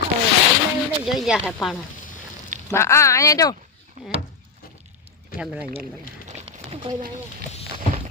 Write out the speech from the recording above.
એવડે જોઈ જાહે પાણો. હા, અહીંયા જો. જબરા જબરા.